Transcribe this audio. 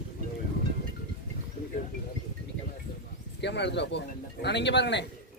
Camera எடுத்துட்டு போ. நான் இங்கே பாருங்கண்ணே.